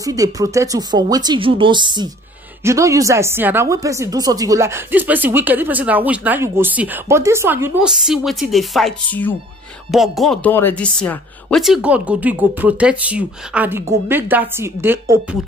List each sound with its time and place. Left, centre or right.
0.0 s a woman's voice: centre